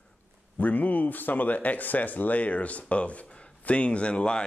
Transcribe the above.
Remove some of the excess layers of things in life.